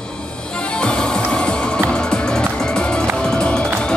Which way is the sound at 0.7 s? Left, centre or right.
Centre.